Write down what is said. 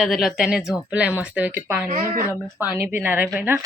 त्याने झोपलाय मस्तपैकी. पाणी नाही पिलं, मी पाणी पिणार आहे पहिला.